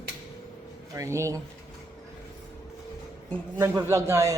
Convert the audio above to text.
Morning. Nagpa-vlog nga.